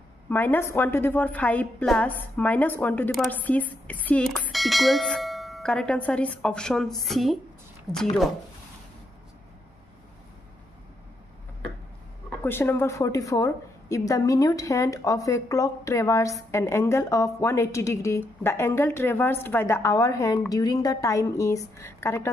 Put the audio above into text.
Minus 1 to the power 5 plus minus 1 to the power 6 equals, correct answer is option C, 0. Question number 44. If the minute hand of a clock traverses an angle of 180 degree, the angle traversed by the hour hand during the time is, correct.